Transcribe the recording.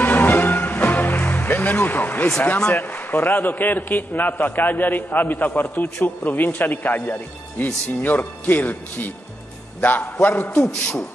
Benvenuto, lei si chiama? Corrado Cherchi, nato a Cagliari, abita a Quartucciu, provincia di Cagliari. Il signor Cherchi da Quartucciu.